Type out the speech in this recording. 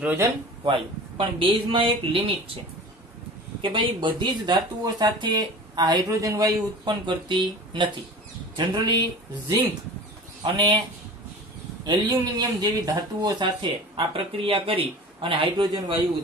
Hydrogen વાયુ. પણ બેઝમાં એક લિમિટ છે કે ભાઈ, બધી જ ધાતુઓ સાથે આ હાઇડ્રોજન વાયુ ઉત્પન્ન કરતી નથી. જનરલી ઝિંક અને એલ્યુમિનિયમ જેવી ધાતુઓ સાથે આ પ્રક્રિયા કરી અને હાઇડ્રોજન વાયુ.